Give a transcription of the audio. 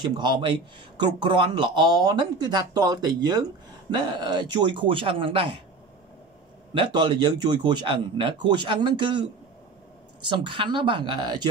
ឈាមក្រហមអីគ្រប់គ្រាន់ល្អហ្នឹង គឺថាទាល់តែយើងណាជួយខួរឆ្អឹងហ្នឹងដែរណា ទាល់តែយើងជួយខួរឆ្អឹងណា។ ខួរឆ្អឹងហ្នឹងគឺសំខាន់ណាបាទជា។